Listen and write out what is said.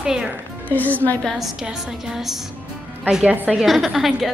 Fair. This is my best guess, I guess. I guess.